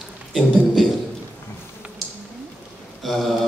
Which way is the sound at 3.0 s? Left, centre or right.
Centre.